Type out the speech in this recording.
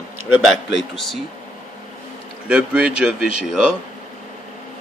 Le backplate aussi. Le bridge VGA.